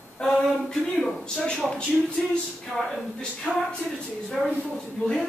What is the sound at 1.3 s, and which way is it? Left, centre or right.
Speech, centre.